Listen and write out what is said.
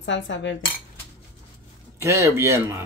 Salsa verde. Qué bien, man.